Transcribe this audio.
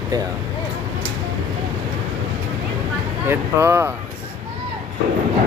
Yan po.